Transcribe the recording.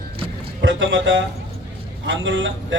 प्रथमतः आंदोलन.